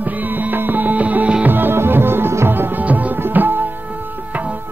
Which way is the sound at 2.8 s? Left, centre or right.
Right.